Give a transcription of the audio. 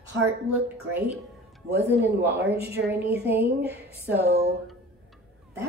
Heart looked great, wasn't enlarged or anything, so that